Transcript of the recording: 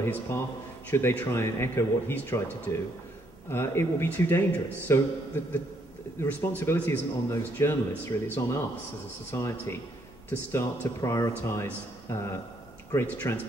His path, should they try and echo what he's tried to do, it will be too dangerous. So the responsibility isn't on those journalists, really, it's on us as a society to start to prioritise greater transparency.